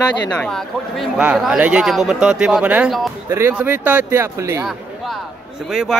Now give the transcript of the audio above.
ណាញ់ឯណាបាទឥឡូវយើងជាមួយបន្តទៀតបងប្អូនណាត្រៀមស្វីទៅតាក់ពលីស្វី។